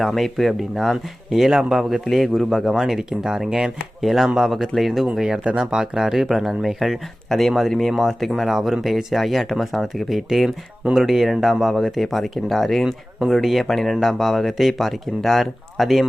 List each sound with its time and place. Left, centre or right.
0.0 s speech: centre
4.0 s speech: centre
5.1 s speech: centre